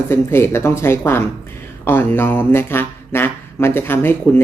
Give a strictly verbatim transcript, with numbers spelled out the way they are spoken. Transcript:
Concentrate และต้องใช้ความอ่อนน้อมนะคะนะมันจะทำให้คุณ